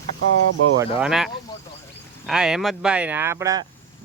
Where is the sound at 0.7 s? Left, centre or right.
Centre.